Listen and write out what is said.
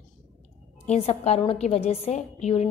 इन सब कारणों की वजह से यूरिन।